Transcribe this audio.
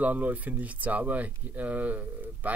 Anläufe nicht sauber.